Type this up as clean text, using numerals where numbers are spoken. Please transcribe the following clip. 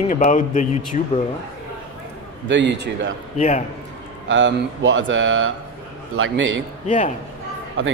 About the YouTuber. The YouTuber? Yeah. What, as a, like me? Yeah. I think.